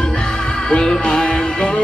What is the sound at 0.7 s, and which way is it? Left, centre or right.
Music, left.